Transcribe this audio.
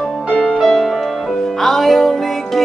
I only